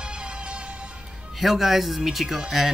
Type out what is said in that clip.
Hello guys, this is Michiko, and